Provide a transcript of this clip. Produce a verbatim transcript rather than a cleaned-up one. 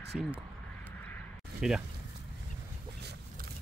Cinco. Mirá.